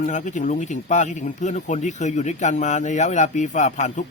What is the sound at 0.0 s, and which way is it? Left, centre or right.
Speech, left.